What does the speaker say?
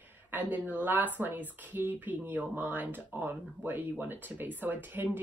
And then the last one is keeping your mind on where you want it to be. So attending.